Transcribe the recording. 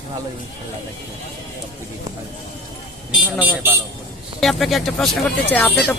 ভালো ইনশাল্লাহ, দেখছি সব কিছু ভালো। ধন্যবাদ। ভালো পরিবেশ। আমি আপনাকে একটা প্রশ্ন করতে চাই, আপনি তো